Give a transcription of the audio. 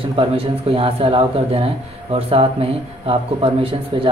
Permissions को यहाँ से अलाउ कर देना है और साथ में ही आपको परमिशंस पे।